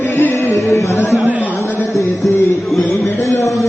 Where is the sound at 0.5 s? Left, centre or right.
Left.